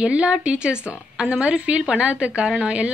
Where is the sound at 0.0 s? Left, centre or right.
Right.